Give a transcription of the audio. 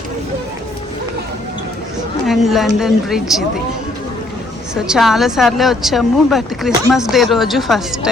And London bridge ఇది. So చాలాసార్లే వచ్చాము, but Christmas day రోజు ఫస్ట్.